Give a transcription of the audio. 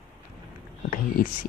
Okay, it's